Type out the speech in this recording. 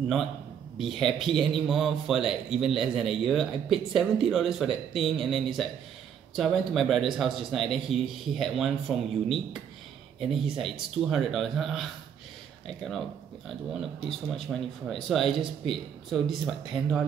Not be happy anymore for like even less than a year. I paid $70 for that thing, and then it's like, so I went to my brother's house just now, and then he had one from Unique, and then he's like, it's $200. I cannot, I don't want to pay so much money for it. So I just paid. So this is what, $10.